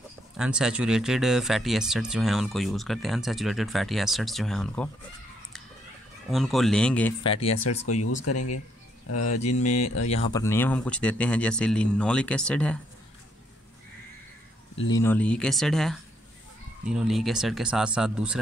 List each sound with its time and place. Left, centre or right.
0.4 s speech: centre
6.3 s speech: centre
7.9 s speech: left
10.0 s speech: centre
10.4 s speech: centre
14.9 s speech: centre